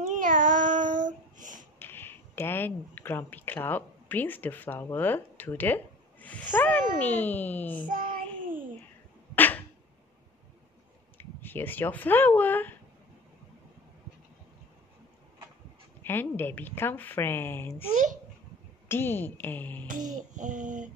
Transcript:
No. Then Grumpy Cloud brings the flower to the sunny. Sunny. Here's your flower. And they become friends. The end. The end.